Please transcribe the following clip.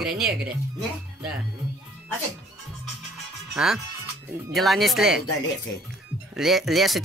Negre. Ne? Da. Asta. Ha? De la Nestle. Da, Leshe. Leșe.